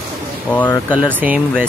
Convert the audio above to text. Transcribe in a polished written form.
और colour same वैसे।